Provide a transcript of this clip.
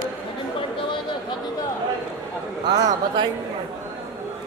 हाँ बताएंगे।